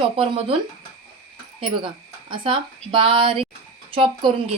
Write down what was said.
चॉपरमधून हे बघा, असा बारीक चॉप करून घेत.